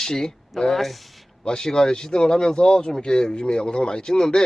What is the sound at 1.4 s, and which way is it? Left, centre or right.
A man's voice, left.